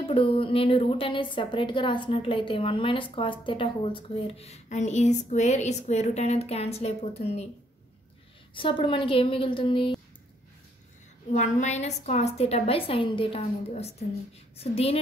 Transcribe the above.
ఇప్పుడు నేను రూట్ అనేది సెపరేట్గా రాసినట్లయితే 1 minus cos theta whole square and ఈ స్క్వేర్ రూట్ అనేది క్యాన్సిల్ అయిపోతుంది. సో అప్పుడు మనకి ఏం మిగులుతుంది? 1 minus cos theta by sine theta అనేది వస్తుంది. సో దీని